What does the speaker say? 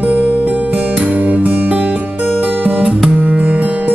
(no speech)